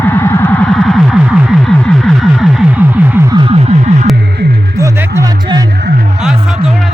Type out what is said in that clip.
তো দেখতে পাচ্ছেন আর সব দৌড়া।